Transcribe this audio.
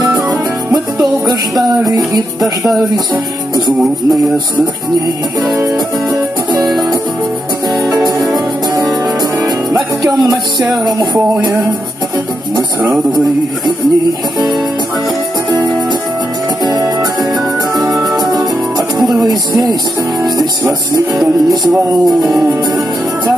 Мы долго ждали и дождались изумрудно-ясных дней. На темно-сером фоне мы с радугой видней. Откуда вы здесь? Здесь вас никто не звал.